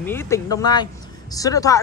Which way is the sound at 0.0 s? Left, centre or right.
Centre.